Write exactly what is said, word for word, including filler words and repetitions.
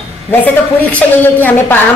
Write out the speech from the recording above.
वैसे तो पूरी इच्छा यही है कि हमें।